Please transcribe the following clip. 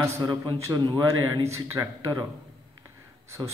ସରପଞ୍ଚ ନୂଆରେ ଆଣିଛି ଟ୍ରାକ୍ଟର।